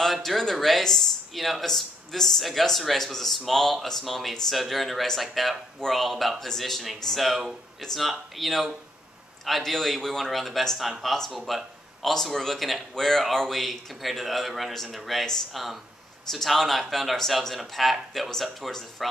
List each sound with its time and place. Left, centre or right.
0.0 s speech: centre